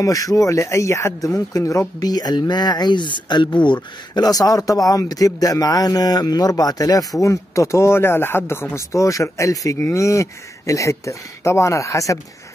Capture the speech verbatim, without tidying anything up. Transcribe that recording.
مشروع لأي حد ممكن يربي الماعز البور. الأسعار طبعا بتبدأ معانا من أربعة آلاف وانت طالع لحد خمستاشر ألف جنيه الحتة، طبعا على حسب.